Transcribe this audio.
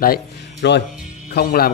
Đấy, rồi không làm.